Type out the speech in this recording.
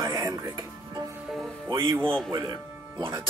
Hendrik. What you want with him? Wanna